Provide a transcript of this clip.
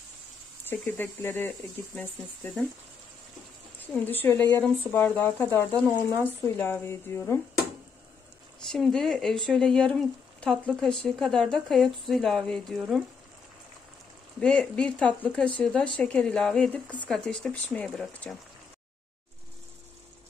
Çekirdekleri gitmesini istedim. Şimdi şöyle yarım su bardağı kadar da normal su ilave ediyorum. Şimdi şöyle yarım tatlı kaşığı kadar da kaya tuzu ilave ediyorum. Ve bir tatlı kaşığı da şeker ilave edip kısık ateşte pişmeye bırakacağım.